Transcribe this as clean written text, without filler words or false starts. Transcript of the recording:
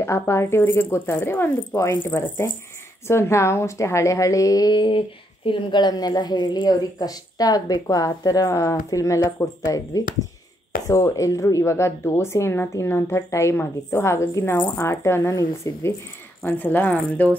ಆ ಪಾರ್ಟಿಯವರಿಗೆ ಗೊತ್ತಾದರೆ ಒಂದು ಪಾಯಿಂಟ್ ಬರುತ್ತೆ. ಸೊ ನಾವು ಅಷ್ಟೇ ಹಳೆ ಹಳೇ ಫಿಲ್ಮ್ಗಳನ್ನೆಲ್ಲ ಹೇಳಿ ಅವ್ರಿಗೆ ಕಷ್ಟ ಆಗಬೇಕು ಆ ಥರ ಫಿಲ್ಮೆಲ್ಲ ಕೊಡ್ತಾಯಿದ್ವಿ. ಸೊ ಎಲ್ಲರೂ ಇವಾಗ ದೋಸೆಯನ್ನು ತಿನ್ನೋಂಥ ಟೈಮ್ ಆಗಿತ್ತು, ಹಾಗಾಗಿ ನಾವು ಆಟವನ್ನು ನಿಲ್ಲಿಸಿದ್ವಿ. ಒಂದು ಸಲ ದೋಸೆ.